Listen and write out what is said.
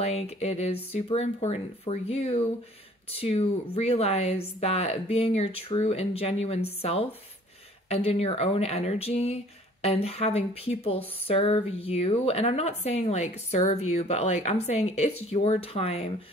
Like, it is super important for you to realize that being your true and genuine self and in your own energy and having people serve you, and I'm not saying like serve you, but like I'm saying it's your time.